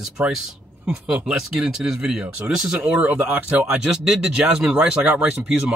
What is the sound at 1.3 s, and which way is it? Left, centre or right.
Speech, centre.